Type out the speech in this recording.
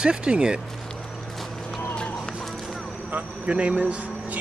Sifting it. Huh? Your name is?